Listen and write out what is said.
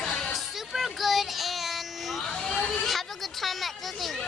Super good and have a good time at Disney World.